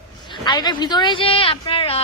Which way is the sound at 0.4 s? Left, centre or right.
Centre.